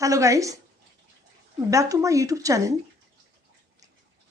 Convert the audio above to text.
Hello guys, back to my YouTube channel.